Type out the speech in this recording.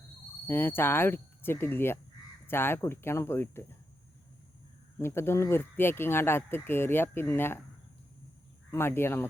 ചായ കുടിച്ചിട്ടില്ല, ചായ കുടിക്കണം പോയിട്ട്. ഇനിയിപ്പോൾ ഇതൊന്ന് വൃത്തിയാക്കി ഇങ്ങാണ്ട് അകത്ത് കയറിയാൽ പിന്നെ മടിയാണ് നമുക്ക്.